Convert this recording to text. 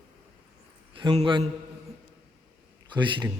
현관 거실입니다.